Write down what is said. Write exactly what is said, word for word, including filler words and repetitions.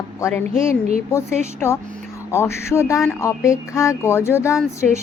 করেন। হে নৃপশ্রেষ্ঠ, অশ্বদান অপেক্ষা গজদান শ্রেষ্ঠ।